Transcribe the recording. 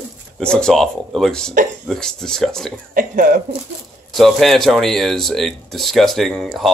This looks awful. It looks disgusting. I know. So panettone is a disgusting